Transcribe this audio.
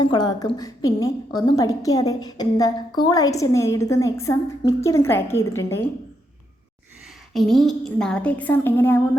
കുളമാക്കും. പിന്നെ ഒന്നും പഠിക്കാതെ എന്താ കൂളായിട്ട് ചെന്ന് എഴുതുന്ന എക്സാം മിക്കതും ക്രാക്ക് ചെയ്തിട്ടുണ്ട്. ഇനി നാളത്തെ എക്സാം എങ്ങനെയാവുമെന്ന്.